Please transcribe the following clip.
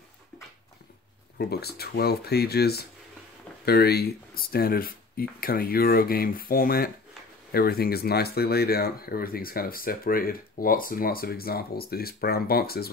Rulebook's 12 pages. Very standard kind of Eurogame format. Everything is nicely laid out. Everything's kind of separated. Lots and lots of examples. These brown boxes.